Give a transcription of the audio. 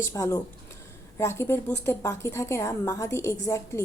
ভালো। রাকিবের বুঝতে বাকি থাকে না মাহাদি এক্স্যাক্টলি।